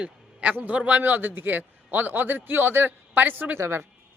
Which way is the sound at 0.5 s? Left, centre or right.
Right.